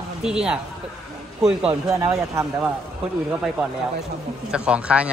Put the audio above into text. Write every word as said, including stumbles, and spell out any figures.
จริงๆอ่ะ คุยก่อนเพื่อนนะว่าจะทำแต่ว่าคนอื่นก็ไปก่อนแล้ว เจ้าของค่าย